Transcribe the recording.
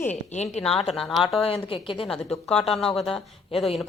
ఏంటి నా ఆటో? నా ఆటో ఎందుకు ఎక్కేది? నాది డొక్కు ఆటో అన్నావు కదా, ఏదో ఇనుప.